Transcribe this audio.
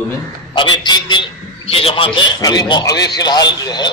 अभी 3 दिन की जमात है। अभी फिलहाल जो है।